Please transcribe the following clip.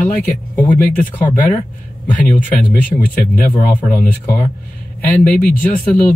I like it. What would make this car better? Manual transmission, which they've never offered on this car, and maybe just a little